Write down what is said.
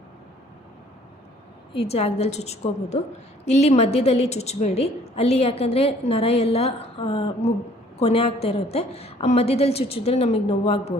ಈ ಜಾಗದಲ್ಲಿ ಚುಚ್ಕೋಬೋದು. ಇಲ್ಲಿ ಮಧ್ಯದಲ್ಲಿ ಚುಚ್ಚಬೇಡಿ ಅಲ್ಲಿ, ಯಾಕಂದರೆ ನರ ಎಲ್ಲ ಕೊನೆ ಆಗ್ತಾ ಇರುತ್ತೆ. ಆ ಮಧ್ಯದಲ್ಲಿ ಚುಚ್ಚಿದ್ರೆ ನಮಗೆ ನೋವಾಗ್ಬೋದು.